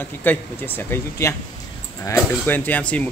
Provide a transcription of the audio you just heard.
Ký kênh và chia sẻ kênh giúp cho em. Đấy, đừng quên cho em xin một.